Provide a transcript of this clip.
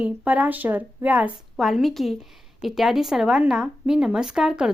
पराशर, व्यास, वाल्मिकी इत्यादी सर्वांना मी नमस्कार करतो.